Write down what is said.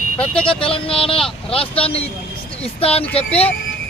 ప్రత్యేక తెలంగాణ రాష్ట్రాన్ని ఇస్తా అని చెప్పి.